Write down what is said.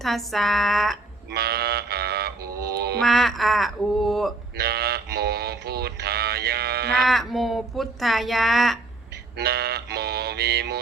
Buddhassa. Ma a u. Ma a u. Namo buddhāya. Namo buddhāya. Namo